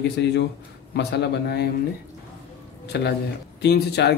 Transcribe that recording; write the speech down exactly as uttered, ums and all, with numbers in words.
से ये जो मसाला बनाया है हमने चला जाए। तीन से चार।